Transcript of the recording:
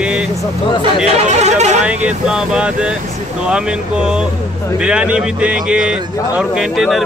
ये लोग जब आएंगे इस्लामाबाद तो हम इनको बिरयानी भी देंगे और कंटेनर।